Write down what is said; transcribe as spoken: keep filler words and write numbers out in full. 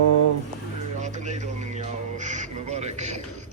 Adı neydi onun ya? Of, mübarek.